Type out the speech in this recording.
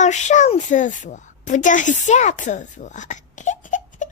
上厕所，不叫下厕所。